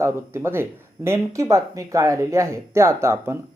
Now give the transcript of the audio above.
आवृत्तीमध्ये नेमकी बातमी काय आलेली आहे ते आता आपण.